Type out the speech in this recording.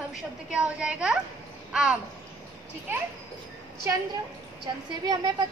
शब्द क्या हो जाएगा? आम। ठीक है। चंद्र, चंद्र से भी हमें पता।